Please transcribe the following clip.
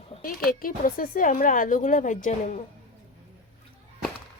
ঠিক একই প্রসেসে আমরা আলুগুলো ভাজ্যা নেব।